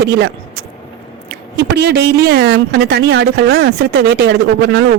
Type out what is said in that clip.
தெரியல. இப்படியே டெய்லி அந்த தனி ஆடுகள்லாம் சிறுத்தை வேட்டையாடுது ஒவ்வொரு நாளும்.